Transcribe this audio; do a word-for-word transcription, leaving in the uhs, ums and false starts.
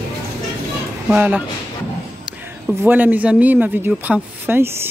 Voilà. Voilà mes amis, ma vidéo prend fin ici.